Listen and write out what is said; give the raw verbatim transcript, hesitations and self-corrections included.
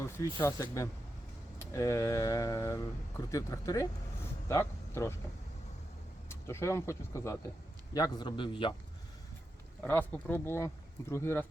В свій час якби е- крутив трактори, так, трошки. То що я вам хочу сказати? Як зробив я? Раз попробував, другий раз.